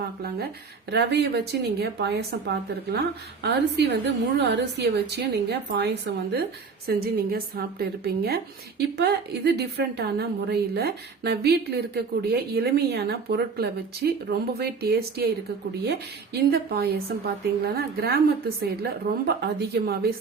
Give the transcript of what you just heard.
பார்க்கலாங்க. ரவையை வச்சு நீங்கள் பாயசம் பார்த்துருக்கலாம். அரிசி வந்து முழு அரிசியை வச்சியும் நீங்கள் பாயசம் வந்து செஞ்சு நீங்கள் சாப்பிட்டு இருப்பீங்க. இப்போ இது டிஃப்ரெண்ட்டான முறையில் நான் வீட்டில் இருக்கக்கூடிய எளிமையான பொருட்களை வச்சு ரொம்பவே டேஸ்டியாக இருக்கக்கூடிய இந்த பாயசம் பார்த்தீங்களா கிராமத்து சைடில் ரொம்ப அதிகமாகவே.